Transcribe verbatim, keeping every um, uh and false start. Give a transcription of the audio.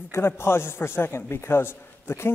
Can I pause just for a second? Because the King